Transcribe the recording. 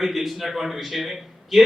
తెలిసినటువంటి విషయమే.